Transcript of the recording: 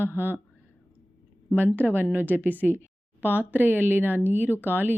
ಮಂತ್ರವನ್ನು ಜಪಿಸಿ. ಪಾತ್ರೆಯಲ್ಲಿನ ನೀರು ಖಾಲಿ.